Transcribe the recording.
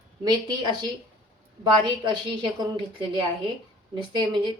मेथी अशी बारीक अशी हे करून घेतलेली आहे, नुसते म्हणजे.